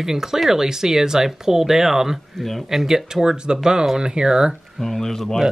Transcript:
You can clearly see as I pull down and get towards the bone here. Oh, there's a black